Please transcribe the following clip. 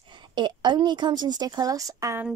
It only comes in stickerless and